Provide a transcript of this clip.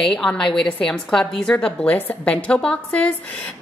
On my way to Sam's Club. These are the Bliss bento boxes.